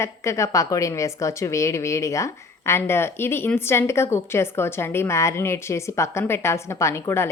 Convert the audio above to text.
చక్కగా పకోడీని వేసుకోవచ్చు వేడి వేడిగా. అండ్ ఇది ఇన్స్టెంట్గా కుక్ చేసుకోవచ్చు అండి. మ్యారినేట్ చేసి పక్కన పెట్టాల్సిన పని కూడా.